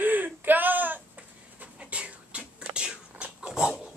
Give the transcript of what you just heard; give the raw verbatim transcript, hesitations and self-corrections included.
God.